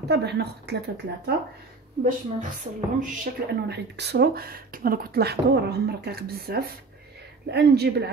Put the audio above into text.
طب راح ناخذ 3 3 باش ما نخسر لهمش الشكل، لأنه راح يتكسروا كما راكم تلاحظوا راهم رقاق بزاف. الآن نجيب.